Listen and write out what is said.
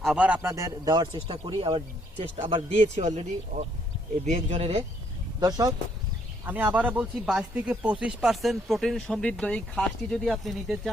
আবার আপনাদের দেওয়ার চেষ্টা করি, আবার দিয়েছি অলরেডি এই দু একজনের। দর্শক, আমি আবারও বলছি, 22 থেকে 25% প্রোটিন সমৃদ্ধ এই ঘাসটি যদি আপনি নিতে চান।